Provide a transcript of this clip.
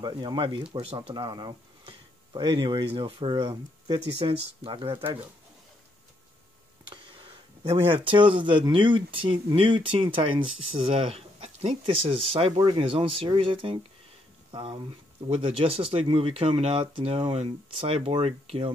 But, you know, it might be worth something. I don't know. But anyways, you know, for 50 cents, not gonna let that go. Then we have Tales of the New Teen Titans. This is I think this is Cyborg in his own series, I think. With the Justice League movie coming out, you know, and Cyborg, you know,